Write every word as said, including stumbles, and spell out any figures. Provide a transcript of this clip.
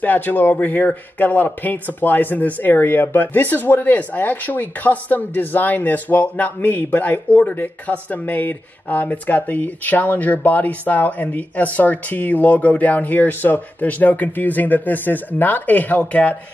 Spatula over here. Got a lot of paint supplies in this area, but this is what it is. I actually custom designed this. Well, not me, but I ordered it custom made. Um, it's got the Challenger body style and the S R T logo down here, so there's no confusing that this is not a Hellcat.